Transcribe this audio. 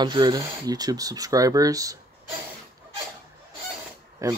100 YouTube subscribers. And